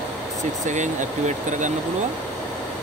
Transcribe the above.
6 එකෙන් ඇක්ටිවේට් කරගන්න පුළුවන්.